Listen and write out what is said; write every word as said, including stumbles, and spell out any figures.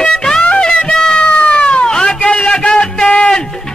लगाओ लगाओ। आगे लगाओ तेल।